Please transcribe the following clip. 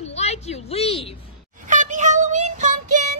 Like you. Leave. Happy Halloween, pumpkin!